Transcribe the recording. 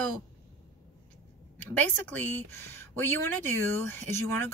So basically, what you want to do is you want to